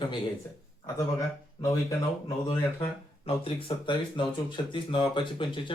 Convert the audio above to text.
कमी घ्यायचं आहे. आता बघा, 9 1 9, 9 2 18, 9 त्रिक 27, 9 चौक 36, 9 पाचे 45.